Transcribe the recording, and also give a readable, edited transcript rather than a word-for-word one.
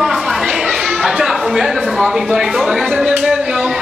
Hacho, la comida se con la pintura y todo. Vénganse en el medio.